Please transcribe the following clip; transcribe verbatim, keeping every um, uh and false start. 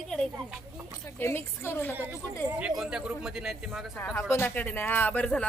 हे मिक्स करू नका. तू कुठे? जे कोणत्या ग्रुपमध्ये नाही ते मागे. हा, कोणाकडे नाही. हा, बरं झालं.